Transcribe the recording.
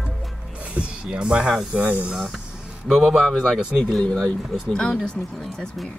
Yeah, I might have to. I ain't gonna lie. But what about if it's like a sneaky link? Like a sneaky link? I don't do sneaky links. That's weird.